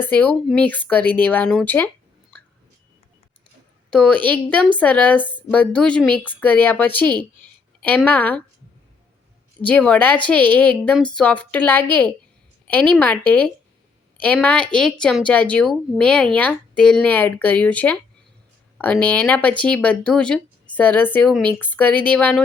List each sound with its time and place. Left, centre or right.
0.0 s speech: centre
3.8 s speech: centre
5.2 s speech: centre
5.5 s speech: centre
9.6 s speech: centre